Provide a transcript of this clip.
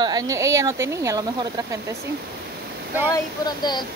Ella no tenía, a lo mejor otra gente sí. No, ahí por donde el